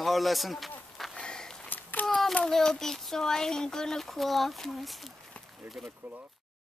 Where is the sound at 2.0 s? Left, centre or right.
Centre.